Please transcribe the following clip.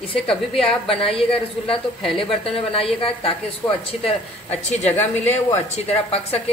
इसे कभी भी आप बनाइएगा रसगुल्ला तो फैले बर्तन में बनाइएगा ताकि उसको अच्छी जगह मिले, वो अच्छी तरह पक सके।